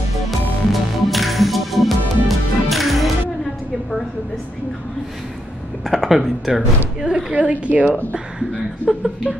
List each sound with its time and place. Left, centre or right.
0.3 s music: centre
5.9 s a woman's voice: centre
7.3 s a woman's voice: right
8.8 s speech: centre